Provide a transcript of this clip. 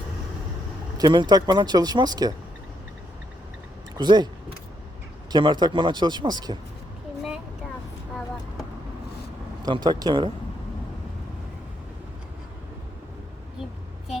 Kemerini takmadan çalışmaz ki. Kuzey. Kemer takmadan çalışmaz ki. Kime tak baba? Tam tak kemeri. Gidecek.